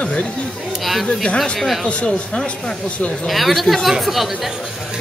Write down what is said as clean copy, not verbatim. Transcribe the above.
Weet ik niet. Ja, De haarspraak was zelfs al Ja, maar dat hebben we ook veranderd, hè?